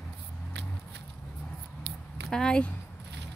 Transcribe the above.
Bye.